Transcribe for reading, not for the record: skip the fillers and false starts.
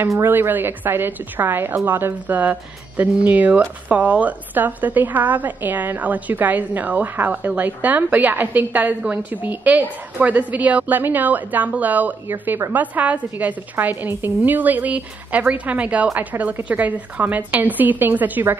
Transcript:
I'm really, really excited to try a lot of the new fall stuff that they have, and I'll let you guys know how I like them. But yeah, I think that is going to be it for this video. Let me know down below your favorite must-haves if you guys have tried anything new lately. Every time I go, I try to look at your guys' comments and see things that you recommend.